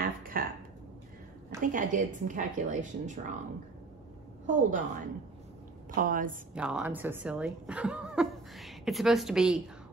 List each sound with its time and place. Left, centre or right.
0.0 s a sound: right
1.6 s a woman's voice: right
4.5 s a woman's voice: right
5.9 s a woman's voice: right
6.5 s speech: centre